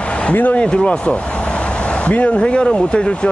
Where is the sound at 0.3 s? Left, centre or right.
Left.